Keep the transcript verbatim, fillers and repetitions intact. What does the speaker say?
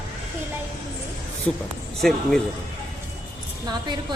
Feel అయ్యింది. Super. Same, మీరు చెప్పండి. నా పేరు.